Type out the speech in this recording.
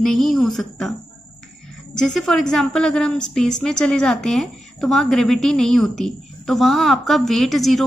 नहीं हो सकता। जैसे फॉर एग्जांपल अगर हम स्पेस में चले जाते हैं तो वहाँ ग्रेविटी नहीं होती, तो वहाँ आपका वेट जीरो।